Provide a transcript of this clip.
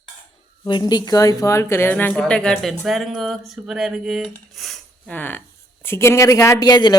வெண்டிக்காய் பால் கறி, அதை நான் கிட்ட காட்டேன் பாருங்க, சூப்பராக இருக்குது. சிக்கன் கறி காட்டியாச்சு.